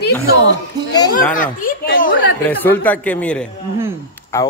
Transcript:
No. Resulta que, mire,